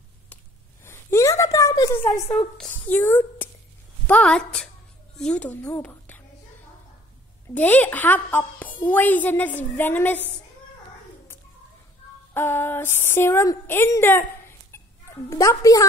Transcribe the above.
You know the platypuses are so cute, but you don't know about them. They have a poisonous, venomous serum in their, not behind.